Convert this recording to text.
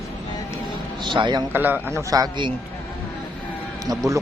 Sayang kala, ano, saging. Nabulok.